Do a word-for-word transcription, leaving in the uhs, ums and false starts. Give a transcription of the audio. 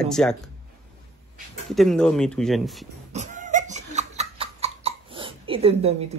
Kadyak. Kite m dòmi tou, jèn fi. Kite m dòmi tou.